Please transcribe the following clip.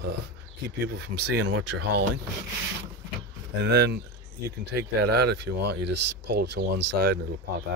Keep people from seeing what you're hauling. And then you can take that out if you want. You just pull it to one side and it'll pop out.